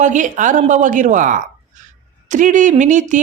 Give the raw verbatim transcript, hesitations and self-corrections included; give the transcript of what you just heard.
ಆರಂಭವಾಗಿರುವ three D mini.